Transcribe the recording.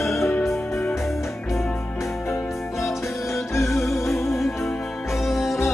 Not to do what